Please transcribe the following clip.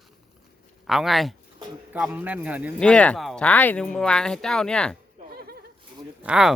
เอาไง กำแน่นขนาดนี้ เนี่ย ใช่หรือเปล่า ใช่หนึ่งเมื่อวานให้เจ้าเนี่ย เอา